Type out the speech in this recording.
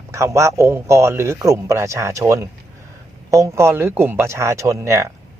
คำว่าองค์กรหรือกลุ่มประชาชน องค์กรหรือกลุ่มประชาชนเนี่ย